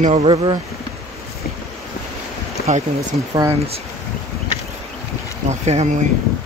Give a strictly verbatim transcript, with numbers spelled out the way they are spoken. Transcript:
River, hiking with some friends, my family.